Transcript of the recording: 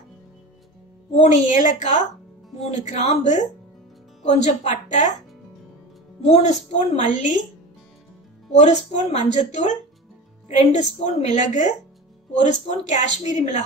3 ஏலக்காய், 3 கிராம்பு, கொஞ்சம் பட்டை, 3 ஸ்பூன் மல்லி, 1 ஸ்பூன் மஞ்சத்தூள், 2 ஸ்பூன் மிளகு, 1 ஸ்பூன் காஷ்மீரி மிளகாய்.